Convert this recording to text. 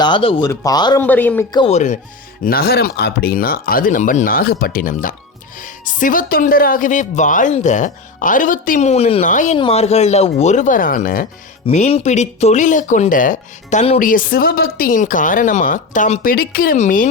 ஒரு பாரம்பரியமிக்க ஒரு நகரம் அப்படின்னா அது நம்ம நாகப்பட்டினம் தான். சிவத்தொண்டராகவே வாழ்ந்த 63 நாயன்மார்களில் ஒருவரான மீன்பிடி தொழிலை கொண்ட தன்னுடைய சிவபக்தியின் காரணமாக தாம் பிடிக்கிற மீன்.